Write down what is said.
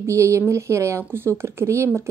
Biyo iyo milix yar ayaan kusoo karkariyey. Marka.